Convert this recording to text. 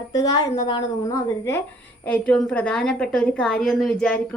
വളർത്തുക എന്നതാണ് തോന്നുന്നു അവരുടെ ഏറ്റവും പ്രധാനപ്പെട്ട ഒരു കാര്യമെന്ന് വിചാരിക്കുന്നു.